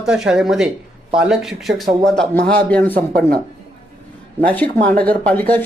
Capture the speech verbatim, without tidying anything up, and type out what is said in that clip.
शाळेमध्ये पालक शिक्षक संवाद महाअभियान संपन्न. नाशिक महानगरपालिका.